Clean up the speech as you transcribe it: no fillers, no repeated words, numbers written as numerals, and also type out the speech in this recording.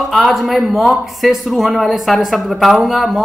आज मैं मॉक से शुरू होने वाले सारे शब्द बताऊंगा।